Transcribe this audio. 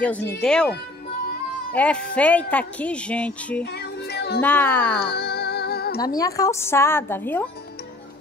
Deus me deu é feita aqui, gente, na minha calçada, viu?